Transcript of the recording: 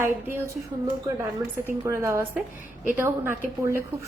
Side দিয়ে হচ্ছে সুন্দর করে ডায়মন্ড সেটিং করে দেওয়া আছে। এটাও নাকে পরলে খুব।